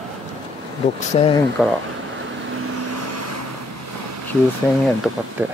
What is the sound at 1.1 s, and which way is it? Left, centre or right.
Speech, centre.